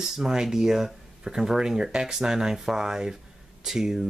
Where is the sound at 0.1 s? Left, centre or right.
Centre.